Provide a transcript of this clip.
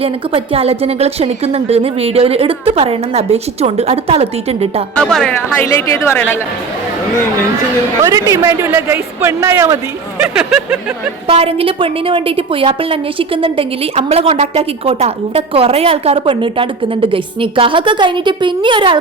എനിക്ക് പറ്റിയ ആലോചനകൾ ക്ഷണിക്കുന്നുണ്ട് എന്ന് വീഡിയോയിൽ എടുത്തു പറയണമെന്ന് അപേക്ഷിച്ചുകൊണ്ട് അടുത്ത ആളെത്തിയിട്ടുണ്ട് കേട്ടോ. അത് പറയണം, ഹൈലൈറ്റ് ചെയ്ത് പറയണല്ല. ഒരു ഡിമാൻഡും ഇല്ല ഗൈസ്, പെണ്ണായാ മതി. അപ്പൊ ആരെങ്കിലും പെണ്ണിന് വേണ്ടിയിട്ട് പുയ്യാപ്പിളിനെ അന്വേഷിക്കുന്നുണ്ടെങ്കിൽ നമ്മളെ കോണ്ടാക്ട് ആക്കിക്കോട്ടാ. ഇവിടെ കുറെ ആൾക്കാർ പെണ്ണ് കിട്ടാൻ എടുക്കുന്നുണ്ട് ഗൈസ്. നിക്കാഹൊക്കെ കഴിഞ്ഞിട്ട് പിന്നെ ഒരാൾ.